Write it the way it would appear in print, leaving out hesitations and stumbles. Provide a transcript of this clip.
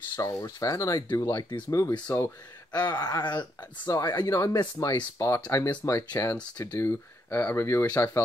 Star Wars fan, and I do like these movies. So I missed my spot. I missed my chance to do a review, which I felt.